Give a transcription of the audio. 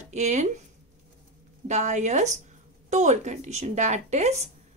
In diastole condition, that is